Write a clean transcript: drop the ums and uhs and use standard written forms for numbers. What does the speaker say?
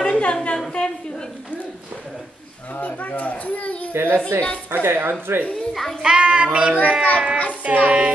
Đứng gần gần thêm. Okay, let's sing. Okay, on three. Happy birthday.